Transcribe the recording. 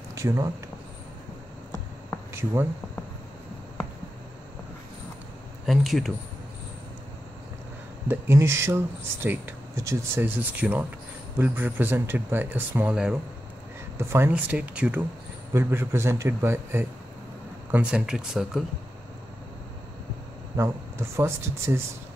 Q0, Q1 and Q2. The initial state, which it says is Q0, will be represented by a small arrow. The final state Q2 will be represented by a concentric circle. Now the first it says